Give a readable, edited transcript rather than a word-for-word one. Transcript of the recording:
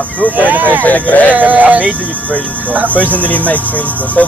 Super, super nag-enjoy kami. Amazing experience po. Personally, my experience po.